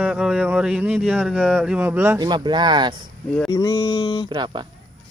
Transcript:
Kalau yang ori ini di harga 15. 15. Iya. Ini berapa?